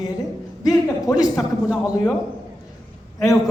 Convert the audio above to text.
Diyelim. Bir de polis takımını alıyor. EOKA.